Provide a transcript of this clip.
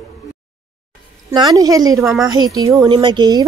ನಾನು ಹೇಳಿರುವ ಮಾಹಿತಿಯು ನಿಮಗೆ ಈ